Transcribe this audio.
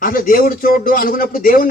అసలు దేవుడు చూడ్డు అనుకున్నప్పుడు దేవుడిని.